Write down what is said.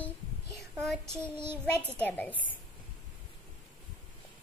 Chili vegetables.